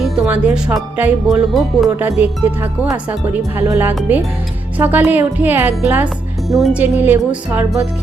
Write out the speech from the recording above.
তোমাদের সবটাই বলবো, পুরোটা দেখতে থাকো, আশা করি ভালো লাগবে। সকালে উঠে এক গ্লাস নুন চিনি লেবু শরবত।